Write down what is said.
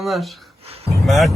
Mert.